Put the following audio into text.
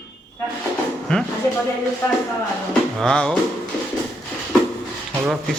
હમ? આજે બધા દોસ્તાર ખાવાનો. હા હો. હવે.